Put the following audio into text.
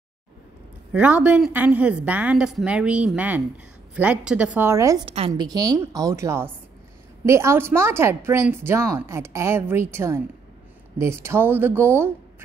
Robin and his band of merry men fled to the forest and became outlaws. They outsmarted Prince John at every turn. They stole the gold.